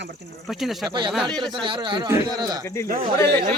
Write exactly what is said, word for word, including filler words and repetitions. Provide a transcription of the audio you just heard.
ಫಸ್ಟಿಂದ start. ಯಾರು ಯಾರು ಆಡ್ತಾರಲ್ಲ.